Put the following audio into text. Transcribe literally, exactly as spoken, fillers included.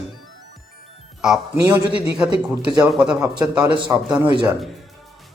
আপনিও যদি দীঘাতে ঘুরতে যাওয়ার কথা ভাবছেন, তাহলে সাবধান হয়ে যান।